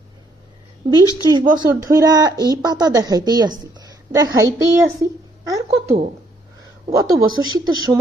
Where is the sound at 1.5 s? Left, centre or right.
Centre.